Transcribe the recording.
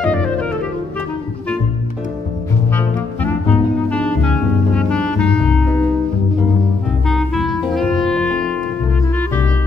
(no speech)